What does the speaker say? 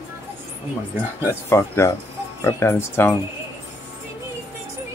Oh my god, that's fucked up. Ripped out his tongue.